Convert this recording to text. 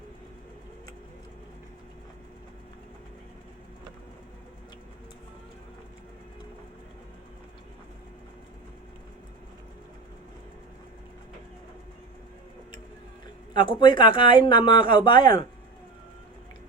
Ako po'y kakain na, mga kaubayan.